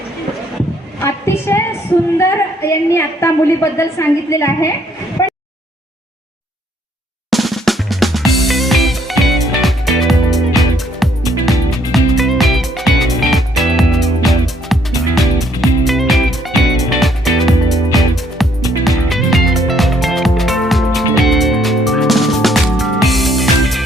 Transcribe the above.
अतिशय सुंदर यांनी आत्ता मुलीबद्दल सांगितलेलं आहे, पण.